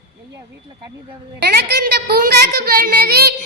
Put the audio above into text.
எனக்கு இந்த பூங்காக்கு போனது.